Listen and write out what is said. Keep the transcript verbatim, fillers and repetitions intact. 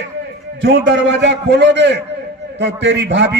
जो दरवाजा खोलोगे तो तेरी भाभी।